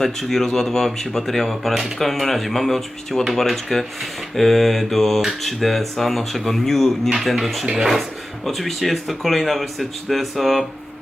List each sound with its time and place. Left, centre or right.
0.0 s speech: centre
7.3 s speech: centre
7.7 s speech: centre
8.4 s speech: centre